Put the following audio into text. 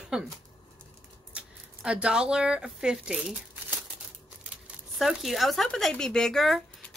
$1.50. So cute. I was hoping they'd be bigger.